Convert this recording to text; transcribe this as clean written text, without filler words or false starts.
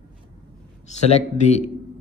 Select the